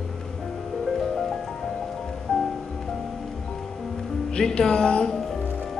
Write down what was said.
Return.